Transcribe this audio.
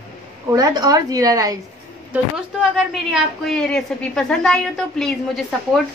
उड़द और जीरा राइस। तो दोस्तों अगर मेरी आपको ये रेसिपी पसंद आई हो तो प्लीज़ मुझे सपोर्ट।